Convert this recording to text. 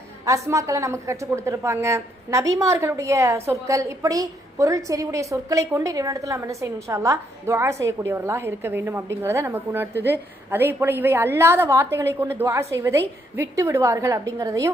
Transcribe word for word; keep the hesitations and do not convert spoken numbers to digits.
அஸ்மாக்களை நமக்கு கற்றுக் கொடுத்திருப்பாங்க, நபிமார்களுடைய சொற்கள், இப்படி பொருள் செறிவுடைய சொற்களை கொண்டு இறைவனிடத்தில் நம்ம என்ன செய்யணும் இன்ஷா அல்லாஹ் துஆ செய்யக்கூடியவர்களாக இருக்க வேண்டும் அப்படிங்கிறத நமக்கு உணர்த்துது. அதே போல இவை அல்லாத வார்த்தைகளை கொண்டு துஆ செய்வதை விட்டு விடுவார்கள் அப்படிங்கிறதையும்.